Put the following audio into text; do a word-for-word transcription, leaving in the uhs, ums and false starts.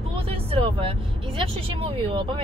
Było też zdrowe. I zawsze się mówiło, pamiętam,